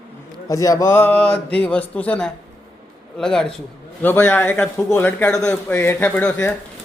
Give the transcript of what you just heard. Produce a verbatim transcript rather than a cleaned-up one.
હજી આ બધી વસ્તુ છે ને લગાડશું. જો ભાઈ, આ એકાદ ફુગો લટકાડ્યો તો એ હેઠે પડ્યો છે.